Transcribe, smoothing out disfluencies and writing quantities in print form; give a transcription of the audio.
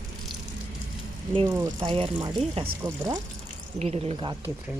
ನೀವು ತಯಾರು ಮಾಡಿ ರಸಗೊಬ್ಬರ ಗಿಡಗಳಿಗೆ ಹಾಕಿ ಫ್ರೆಂಡ್ಸ್.